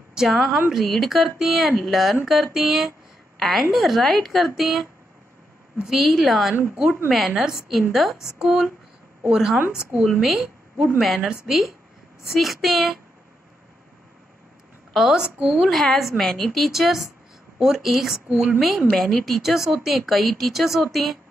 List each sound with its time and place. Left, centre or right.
0.1 s a woman's voice: centre
5.9 s a woman's voice: centre
6.7 s a woman's voice: right
7.1 s a woman's voice: centre
14.9 s a woman's voice: centre
15.7 s a woman's voice: centre